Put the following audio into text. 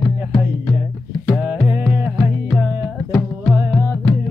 حيا يا حيا يا ثورة يا.